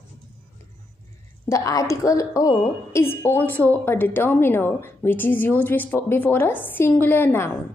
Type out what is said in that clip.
The article a is also a determiner which is used before a singular noun.